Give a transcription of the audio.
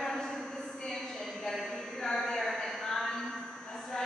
To the stanchion, you gotta keep your guard there, and on a stretch.